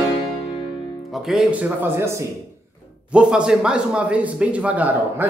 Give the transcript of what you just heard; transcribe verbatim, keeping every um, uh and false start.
Ok? Você vai fazer assim. Vou fazer mais uma vez bem devagar, ó. Mais